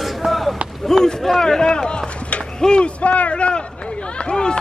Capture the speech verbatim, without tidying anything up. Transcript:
Who's fired up? Who's fired up? Who's